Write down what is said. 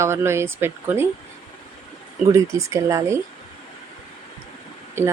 కవర్లో వేసి పెట్టుకొని గుడికి తీసుకెళ్ళాలి. ఇలా.